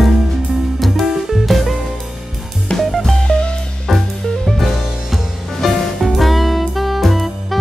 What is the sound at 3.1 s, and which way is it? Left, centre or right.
Music, centre.